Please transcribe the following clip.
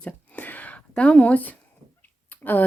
Там ось.